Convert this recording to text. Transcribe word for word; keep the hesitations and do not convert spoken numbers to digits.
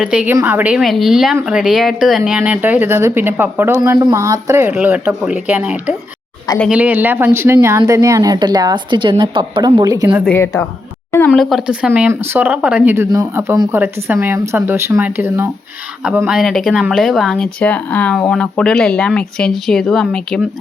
അപ്പോഴത്തേക്കും അവിടെയും എല്ലാം റെഡിയായിട്ട് തന്നെയാണ് കേട്ടോ ഇരുന്നത്. പിന്നെ പപ്പടവും കൊണ്ട് മാത്രമേ ഉള്ളൂ കേട്ടോ പൊള്ളിക്കാനായിട്ട്. അല്ലെങ്കിൽ എല്ലാ ഫംഗ്ഷനും ഞാൻ തന്നെയാണ് കേട്ടോ ലാസ്റ്റ് ചെന്ന് പപ്പടം പൊള്ളിക്കുന്നത് കേട്ടോ. നമ്മൾ കുറച്ച് സമയം സൊറ പറഞ്ഞിരുന്നു. അപ്പം കുറച്ച് സമയം സന്തോഷമായിട്ടിരുന്നു. അപ്പം അതിനിടയ്ക്ക് നമ്മൾ വാങ്ങിച്ച ഓണക്കോടികളെല്ലാം എക്സ്ചേഞ്ച് ചെയ്തു അമ്മയ്ക്കും.